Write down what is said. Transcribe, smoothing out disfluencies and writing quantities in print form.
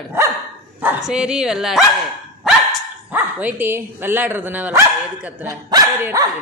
சரி விளாடு. ஒயிட்டி விளாடுறதுன்னா விளாடு, எதுக்கு கத்துற? சரி எடுத்துக்க.